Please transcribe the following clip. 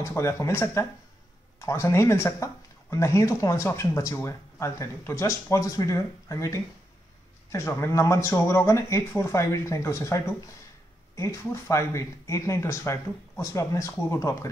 सा कॉलेज आपको मिल सकता है, कौन सा नहीं मिल सकता, और नहीं है तो कौन से ऑप्शन बचे हुए हैं, I tell you. तो just pause this video, I am waiting. मेरा नंबर शो हो रहा होगा ना 8458892652, 8458892652, उस पर अपने स्कोर को ड्रॉप करिए।